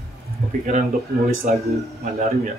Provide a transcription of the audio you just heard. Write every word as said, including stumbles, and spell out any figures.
Kepikiran untuk nulis lagu Mandarin ya.